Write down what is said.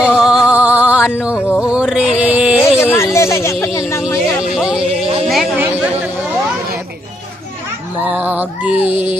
Urip. Mogi.